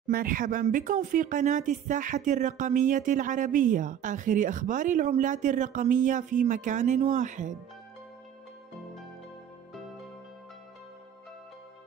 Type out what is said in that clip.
مرحبا بكم في قناة الساحة الرقمية العربية، آخر أخبار العملات الرقمية في مكان واحد.